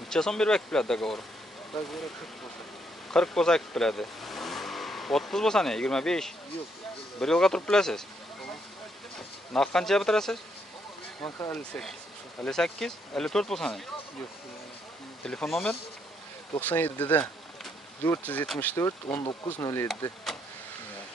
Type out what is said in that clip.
Necha so'm berib biladi договор? Договор 40 bo'lsa. 40 bo'lsa aytib biladi. 30 bo'lsa ne? 25? Yo'q. Bir yilga turib bilasiz. Narx qancha bitirasiz? Narxi 58. 58, 54 bo'lsa ne? Yo'q. Telefon nomer? 97'de 474 19 07.